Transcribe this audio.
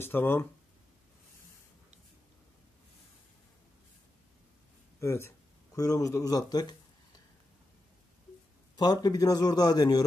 Tamam. Evet. Kuyruğumuzu da uzattık. Farklı bir dinozor daha deniyorum.